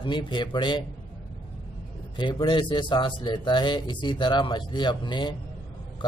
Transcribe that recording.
आदमी फेफड़े से सांस लेता है, इसी तरह मछली अपने।